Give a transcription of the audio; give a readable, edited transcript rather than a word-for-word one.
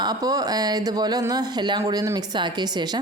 അപ്പോൾ ഇതുപോലെ ഒന്ന് എല്ലാം കൂടി ഒന്ന് മിക്സ് ആക്കിയ ശേഷം.